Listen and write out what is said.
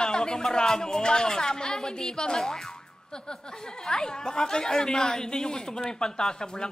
Huwag kang Ano mo ba? Maramot. Kasama mo ba dito? Hindi pa. Ay! Baka kay Armani. Hindi yung gusto mo lang yung pantasa mo lang.